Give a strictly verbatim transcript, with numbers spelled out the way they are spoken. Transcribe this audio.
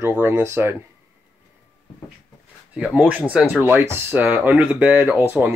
Over on this side. So you got motion sensor lights uh, under the bed, also on the